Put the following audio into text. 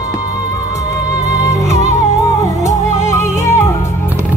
Yeah.